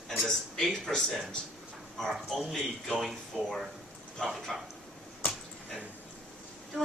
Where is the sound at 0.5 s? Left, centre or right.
Centre.